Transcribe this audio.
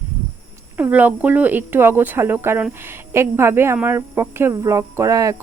ভ্লগগুলো একটু অগোছালো, কারণ একভাবে আমার পক্ষে ভ্লগ করা।